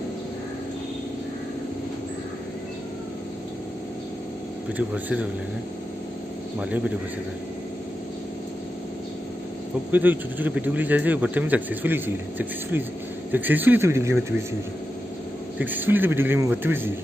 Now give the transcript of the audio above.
পেটে ভরছে তো বলে না, ভালোই পেটে ভরছে তার। ওকে তো ছোটো ছোটো পেটিগুলি যাচ্ছে ভরতে আমি সাকসেসফুল হয়েছি, সাকসেসফুল তো পেটিগুলি ভরতে পেরেছি, সাকসেসফুলি তো পেটিগুলি আমি ভরতে পেরেছি।